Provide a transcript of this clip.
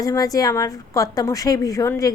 মাঝে মাঝে আমার কর্তামশাই ভীষণ।